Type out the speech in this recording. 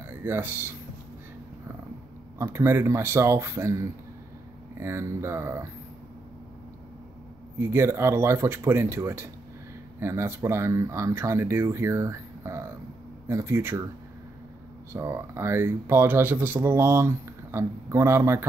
I guess I'm committed to myself, and you get out of life what you put into it, and that's what I'm trying to do here in the future. So I apologize if this is a little long. I'm going out of my